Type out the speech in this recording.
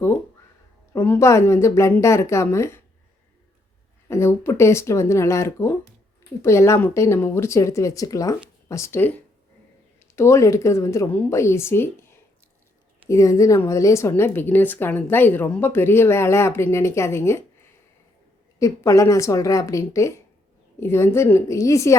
ரொம்ப அது வந்து பிளண்டாக இருக்காமல் அந்த உப்பு டேஸ்ட்டில் வந்து நல்லாயிருக்கும். இப்போ எல்லா முட்டையும் நம்ம உரித்து எடுத்து வச்சுக்கலாம். ஃபஸ்ட்டு தோல் எடுக்கிறது வந்து ரொம்ப ஈஸி. இது வந்து நான் முதலே சொன்னேன், பிகினர்ஸ்க்கானது தான். இது ரொம்ப பெரிய வேலை அப்படின்னு நினைக்காதீங்க. டிப்பெல்லாம் நான் சொல்கிறேன் அப்படின்ட்டு. இது வந்து ஈஸியாக.